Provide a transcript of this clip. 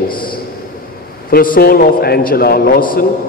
For the soul of Angela Lawson.